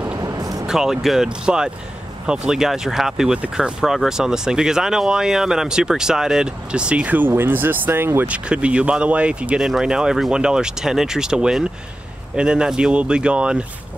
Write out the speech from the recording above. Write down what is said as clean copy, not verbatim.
Call it good, but hopefully guys are happy with the current progress on this thing, because I know I am, and I'm super excited to see who wins this thing, which could be you, by the way. If you get in right now, every $1 is 10 entries to win, and then that deal will be gone.